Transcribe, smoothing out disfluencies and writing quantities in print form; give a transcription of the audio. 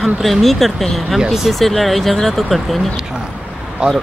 हम प्रेम ही करते हैं, हम किसी से लड़ाई झगड़ा तो करते नहीं। हाँ, और।